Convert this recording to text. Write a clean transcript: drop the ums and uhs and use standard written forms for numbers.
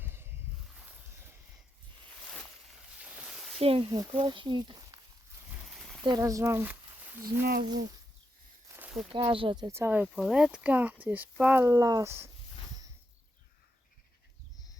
Piękny klosik. Teraz wam znowu pokażę te całe poletka. To jest Pallas.